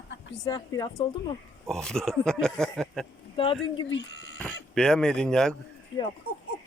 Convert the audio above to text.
Güzel bir hafta oldu mu? Oldu. Daha dün gibi. Beğenmedin ya. Yok.